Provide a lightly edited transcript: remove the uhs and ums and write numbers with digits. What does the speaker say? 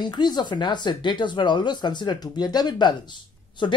Increase of an asset, debtors were always considered to be a debit balance. So